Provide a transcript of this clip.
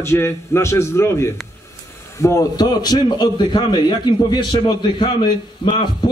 Nasze zdrowie. Bo to, czym oddychamy, jakim powietrzem oddychamy, ma wpływ.